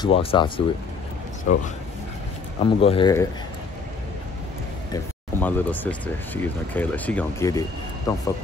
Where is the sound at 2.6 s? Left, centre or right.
Centre.